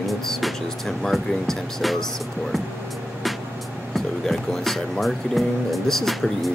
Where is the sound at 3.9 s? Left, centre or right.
Centre.